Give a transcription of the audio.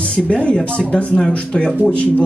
Себя я всегда знаю, что я очень.